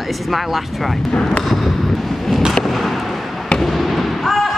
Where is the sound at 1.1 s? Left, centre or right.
Left.